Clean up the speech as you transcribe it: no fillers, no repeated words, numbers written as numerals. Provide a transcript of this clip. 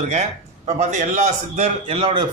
இருக்கேன். இப்போ பார்த்து எல்லா சித்தர் எல்லாருடைய.